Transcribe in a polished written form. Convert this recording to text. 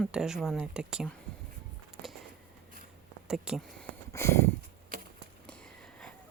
Теж вони такі. Такі.